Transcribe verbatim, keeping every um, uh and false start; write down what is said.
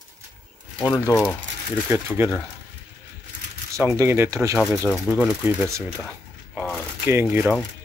오늘도 이렇게 두 개를 쌍둥이 레트로샵에서 물건을 구입했습니다. 아, 게임기랑.